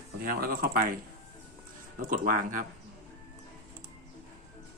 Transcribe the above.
โอเคครับ แล้วก็เข้าไป แล้วกดวางครับ